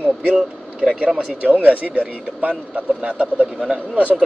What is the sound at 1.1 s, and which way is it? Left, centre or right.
Speech, right.